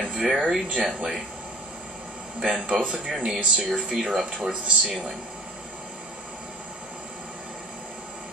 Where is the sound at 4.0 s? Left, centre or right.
Centre.